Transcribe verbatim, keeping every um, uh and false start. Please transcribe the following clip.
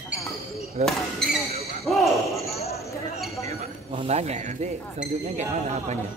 Halo. Mau nanya, nanti selanjutnya kayak mana apanya?